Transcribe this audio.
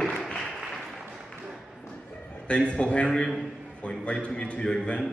Thanks for Henry for inviting me to your event.